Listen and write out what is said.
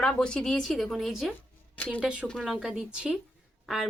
বসিয়ে দিয়েছি, দেখুন এই যে 3টা শুকনো লঙ্কা দিচ্ছি, আর